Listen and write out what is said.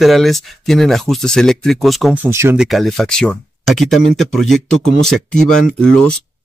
Laterales tienen ajustes eléctricos con función de calefacción. Aquí también te proyecto cómo se activan los